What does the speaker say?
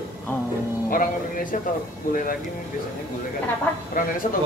Oh. Orang Indonesia atau bule lagi nih biasanya bule kan. Kenapa? Orang Indonesia atau